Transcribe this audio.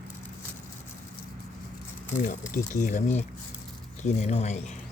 นี่กีกีก็มี กีน้อยๆ